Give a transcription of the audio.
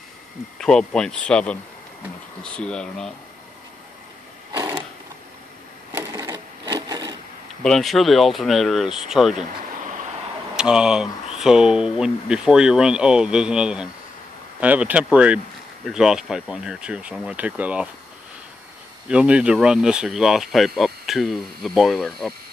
12.7. I don't know if you can see that or not. But I'm sure the alternator is charging. So before you run, oh, there's another thing. I have a temporary exhaust pipe on here too, so I'm going to take that off. You'll need to run this exhaust pipe up to the boiler, up.